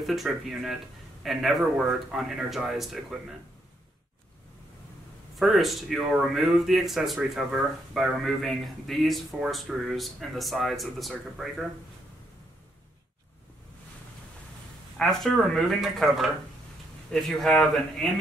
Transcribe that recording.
The trip unit and never work on energized equipment. First, you will remove the accessory cover by removing these four screws in the sides of the circuit breaker. After removing the cover, if you have an